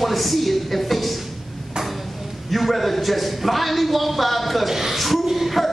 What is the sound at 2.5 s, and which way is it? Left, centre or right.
A man's voice, centre.